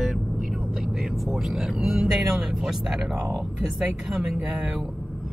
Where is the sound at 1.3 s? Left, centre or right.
Centre.